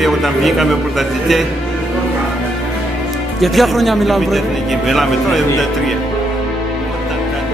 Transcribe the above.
Όταν βγήκαμε πρωταθλητές. Για ποια χρονιά μιλάμε, πρόεδρε; Μιλάμε τώρα 73.